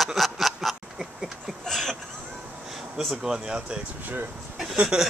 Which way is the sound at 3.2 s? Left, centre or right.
Centre.